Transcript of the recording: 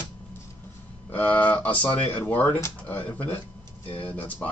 Asane Edward, Infinite, and that's box.